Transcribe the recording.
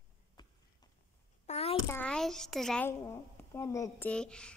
Bye guys, today we're gonna do.